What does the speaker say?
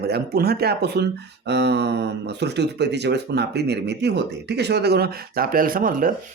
आणि पुन्हा त्यापासून सृष्टी उत्पत्तीच्या वेळेस पुन्हा आपली निर्मिती होते. ठीक आहे श्रोतेगण, तर आपल्याला समजलं.